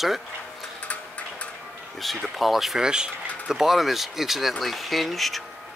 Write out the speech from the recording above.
In it. You see the polished finish. The bottom is incidentally hinged.